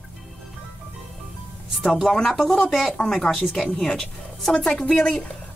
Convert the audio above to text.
Still blowing up a little bit. Oh my gosh, he's getting huge. So it's like really,